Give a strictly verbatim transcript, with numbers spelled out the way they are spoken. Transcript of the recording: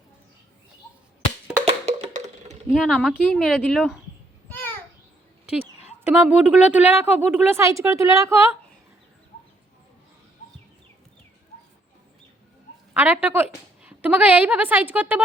ইহান আমাকেই মেরে দিল। ঠিক, তোমার বুটগুলো তুলে রাখো, বুটগুলো সাইজ করে তুলে রাখো। আর একটা কই, তোমাকে এইভাবে সাইজ করতে।